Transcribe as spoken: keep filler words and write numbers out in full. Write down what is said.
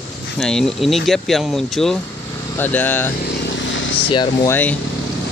Nah, ini, ini gap yang muncul pada siar muai.